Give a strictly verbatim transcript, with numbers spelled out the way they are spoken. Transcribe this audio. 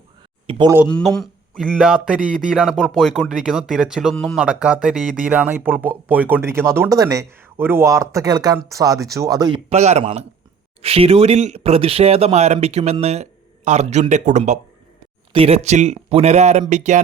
ഇപ്പോൾ ഒന്നും ഇല്ലാത്ത രീതിയിലാണ് ഇപ്പോൾ പോയിക്കൊണ്ടിരിക്കുന്നത്. തിരച്ചിലൊന്നും നടക്കാത്ത രീതിയിലാണ് ഇപ്പോൾ പോയിക്കൊണ്ടിരിക്കുന്നത്. അതുകൊണ്ട് തന്നെ ഒരു വാർത്ത കേൾക്കാൻ സാധിച്ചു. അത് ഇപ്രകാരമാണ്: ഷിരൂരിൽ പ്രതിഷേധം ആരംഭിക്കുമെന്ന് അർജുന്റെ കുടുംബം. തിരച്ചിൽ പുനരാരംഭിക്കാൻ.